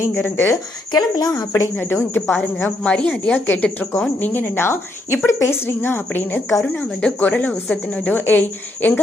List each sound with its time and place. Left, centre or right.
0.0 s a woman's voice: left
0.9 s speech: left
1.7 s a woman's voice: left
2.8 s speech: centre
3.3 s a woman's voice: left